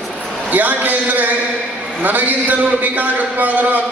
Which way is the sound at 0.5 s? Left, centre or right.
Right.